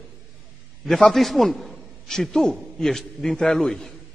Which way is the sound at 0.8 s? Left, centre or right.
Centre.